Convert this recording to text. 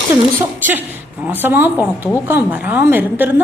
நிமிஷம் ச்சே, நாசமாக போன தூக்கம் வராமல் இருந்திருந்தா.